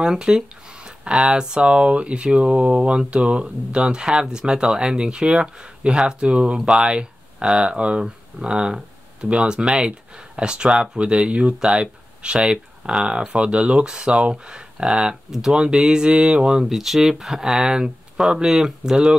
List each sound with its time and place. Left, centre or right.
0.0 s speech: centre
16.6 s speech: centre